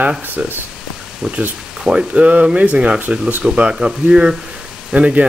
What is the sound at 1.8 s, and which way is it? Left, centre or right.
Speech, right.